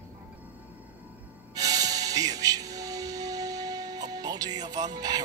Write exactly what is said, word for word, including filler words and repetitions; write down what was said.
The ocean, a body of unparalleled.